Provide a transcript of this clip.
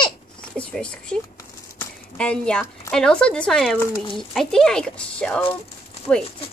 It's very squishy. And yeah, and also this one I think I got show. Wait.